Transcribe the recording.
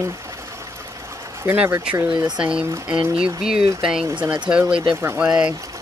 You're never truly the same, and you view things in a totally different way.